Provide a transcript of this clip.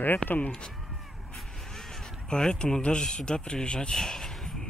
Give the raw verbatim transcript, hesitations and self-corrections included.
Поэтому, поэтому даже сюда приезжать.